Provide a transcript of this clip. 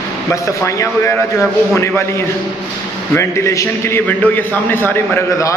बस सफाइयाँ वगैरह जो है वो होने वाली हैं। वेंटिलेशन के लिए विंडो ये सामने सारे मरगज़ार।